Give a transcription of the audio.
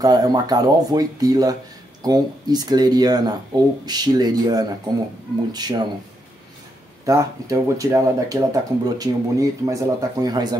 É uma Carol Wojtyla com escleriana ou chileriana, como muitos chamam. Tá? Então eu vou tirar ela daqui, ela tá com um brotinho bonito, mas ela tá com enraizamento.